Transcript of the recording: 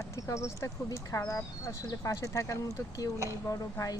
আর্থিক অবস্থা খুবই খারাপ, আসলে পাশে থাকার মতো কেউ নেই, বড় ভাই।